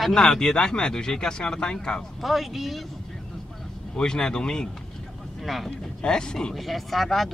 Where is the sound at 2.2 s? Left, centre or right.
Centre.